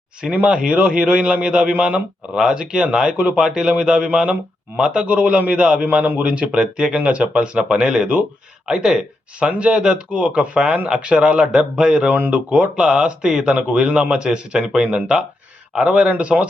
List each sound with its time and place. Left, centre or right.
0.2 s speech: right
2.3 s speech: centre
6.0 s a man's voice: right
6.2 s speech: right
9.5 s speech: right